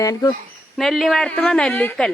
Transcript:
എനിക്ക് നെല്ലി മരത്തുമ്പോ നെല്ലിക്കല്ല.